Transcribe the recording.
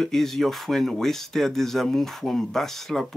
Is your friend Wester Desamours from Basla.